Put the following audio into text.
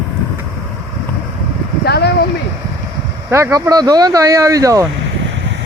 ચાલો મમ્મી. ત્યાં કપડાં ધોવે ને તો અહીંયા આવી જવાનું.